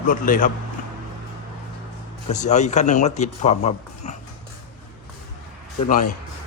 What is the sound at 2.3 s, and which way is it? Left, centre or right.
Speech, left.